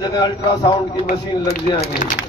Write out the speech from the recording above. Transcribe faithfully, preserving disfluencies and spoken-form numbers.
जगह अल्ट्रासाउंड की मशीन लग जाएंगी।